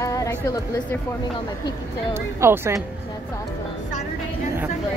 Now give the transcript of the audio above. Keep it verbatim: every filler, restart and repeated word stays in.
I feel a blister forming on my pinky toe. Oh, same. That's awesome. Saturday and Yeah. Sunday.